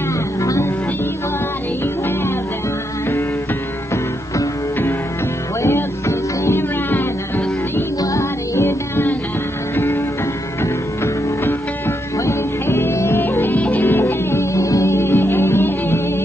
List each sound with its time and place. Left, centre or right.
0.4 s music: left
5.6 s music: left
12.3 s music: left